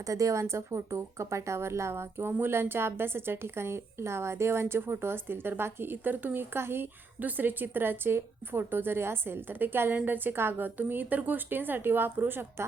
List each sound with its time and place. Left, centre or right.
0.1 s speech: right
7.2 s speech: right